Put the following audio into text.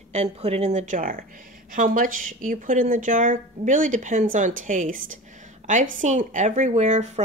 and put it in the jar. How much you put in the jar really depends on taste. I've seen everywhere from